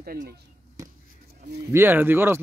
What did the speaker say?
তাইল নেই। বিয়ে শাদি করস।